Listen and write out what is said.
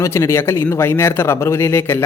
ഇടിയാക്കൽ. ഇന്ന് വൈകുന്നേരത്തെ റബ്ബർ വിലയിലേക്കെല്ലാം.